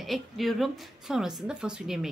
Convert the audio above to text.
Ekliyorum. Sonrasında fasulyemi